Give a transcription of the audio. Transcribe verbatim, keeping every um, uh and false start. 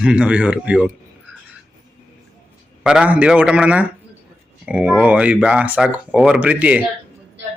ಇವರು ಇವಾಗ ಬರ ದಿವಾ, ಊಟ ಮಾಡೋಣ. ಓ, ಈ ಬಾ, ಸಾಕು, ಓವರ್ ಪ್ರೀತಿ.